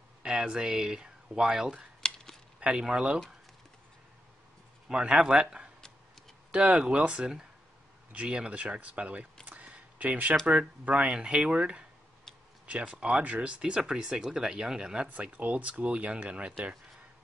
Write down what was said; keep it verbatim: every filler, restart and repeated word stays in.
As a Wild. Patty Marleau. Martin Havlat. Doug Wilson, G M of the Sharks, by the way. James Sheppard, Brian Hayward, Jeff Odgers. These are pretty sick. Look at that Young Gun. That's like old school Young Gun right there.